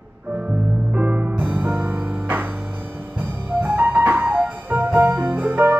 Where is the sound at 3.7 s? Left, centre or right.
Right.